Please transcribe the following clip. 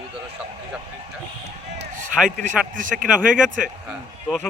ধরো 37-38টা। 37-38টা কিনা হয়ে গেছে। হ্যাঁ। তো।